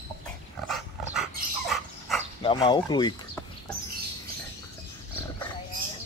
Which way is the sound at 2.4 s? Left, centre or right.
Centre.